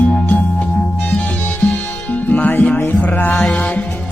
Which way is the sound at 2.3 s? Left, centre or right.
Left.